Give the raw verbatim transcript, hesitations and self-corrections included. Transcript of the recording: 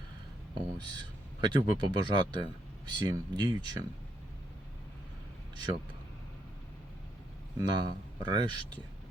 Ось. Хотів би побажати всім діючим, щоб нарешті.